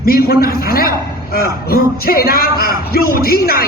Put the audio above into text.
มีคนอาสาแล้ว เออ เชนะ อยู่ที่ไหน